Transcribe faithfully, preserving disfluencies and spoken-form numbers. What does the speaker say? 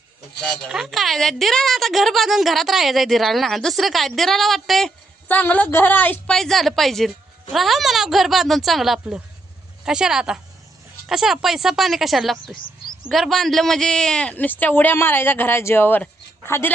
काय करायचं दिराला आता? घर बांधून घरात राहायचंय दिराला ना, दुसरं काय? दिराला वाटतंय चांगलं घर आईस पाईस झालं पाहिजे. राहा म्हणा घर बांधून चांगलं आपलं. कशाला आता, कशाला पैसा पाणी कशाला लागतोय? घर बांधलं म्हणजे नुसत्या उड्या मारायच्या घरात जीवावर खादीला.